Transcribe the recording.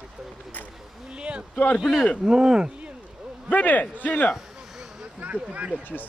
Вратарь, блин! Ну. Выбей! Сильно! Да ты, блядь, чисто.